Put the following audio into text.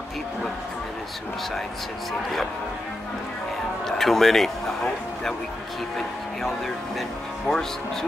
People have committed suicide since they've come home. And too many. I hope that we can keep it. You know, there's been more.